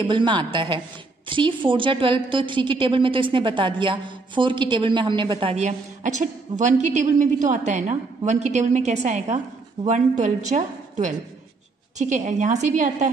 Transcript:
Table में आता है। 3 4 जा 12, तो 3 की टेबल में तो इसने बता दिया, 4 की टेबल में हमने बता दिया। अच्छा 1 की टेबल में भी तो आता है ना, 1 की टेबल में कैसा आएगा, 1 12 जा 12, ठीक है, यहाँ से भी आता है।